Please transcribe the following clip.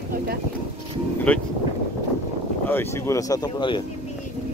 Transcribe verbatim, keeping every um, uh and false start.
De noite. Olha, segurança estão por ali.